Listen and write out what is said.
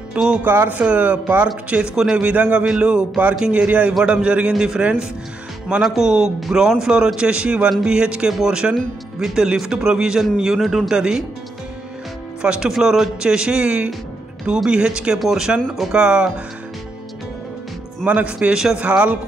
Two cars park చేసుకునే విధంగా వీళ్ళు పార్కింగ్ ఏరియా ఇవ్వడం జరిగింది ఫ్రెండ్స్. మనకు గ్రౌండ్ ఫ్లోర్ వచ్చేసి 1 BHK portion with lift provision unit ఉంటుంది. ఫస్ట్ ఫ్లోర్ వచ్చేసి 2 BHK portion, ఒక మనకు స్పేషియస్ హాల్.